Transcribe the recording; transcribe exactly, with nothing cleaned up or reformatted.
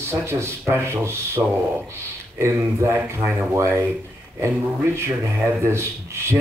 Such a special soul in that kind of way. And Richard had this.